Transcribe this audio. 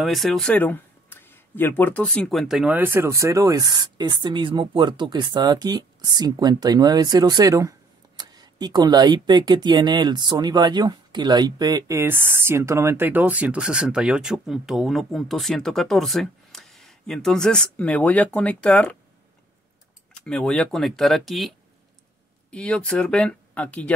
5900, y el puerto 5900 es este mismo puerto que está aquí, 5900, y con la IP que tiene el Sony Vaio, que la IP es 192.168.1.114. Y entonces me voy a conectar aquí y observen, aquí ya